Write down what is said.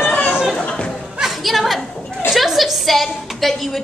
You know what? Joseph said that you would.